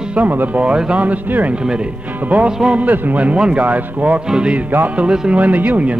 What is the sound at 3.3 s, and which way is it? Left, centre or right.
Speech, right.